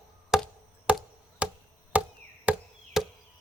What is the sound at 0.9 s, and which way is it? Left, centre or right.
Chop, centre.